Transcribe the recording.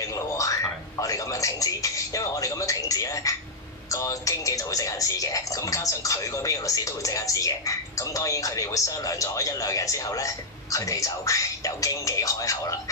咯喎。我哋咁樣停止，因為我哋咁樣停止咧，個經紀就會即刻知嘅。咁加上佢嗰邊嘅律師都會即刻知嘅。咁當然佢哋會商量咗一兩日之後咧，佢哋就由經紀開口啦。